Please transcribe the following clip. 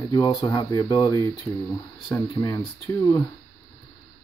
I do also have the ability to send commands to